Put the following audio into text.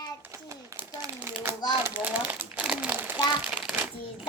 칠돈 누가 먹었습니까?